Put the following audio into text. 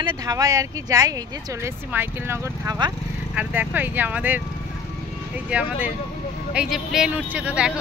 মানে ধাবায় আর কি যাই। এই যে চলে এসেছি মাইকেলনগর ধাবা। আর দেখো এই যে আমাদের, এই যে প্লেন উঠছে, তো দেখো।